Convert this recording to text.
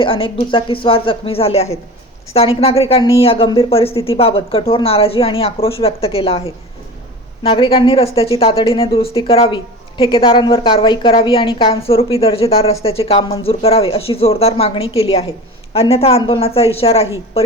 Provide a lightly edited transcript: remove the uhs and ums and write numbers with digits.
अनेक दुचाकीस्वार जखमी झाले आहेत. स्थानिक नागरिकांनी या गंभीर परिस्थितीबाबत कठोर नाराजी आणि आक्रोश व्यक्त केला आहे. नागरिकांनी रस्त्याची तातडीने दुरुस्ती करावी, ठेकेदारांवर कारवाई करावी आणि कायमस्वरूपी दर्जेदार रस्त्याचे काम मंजूर करावे अशी जोरदार मागणी केली आहे. अन्यथा आंदोलनाचा इशाराही.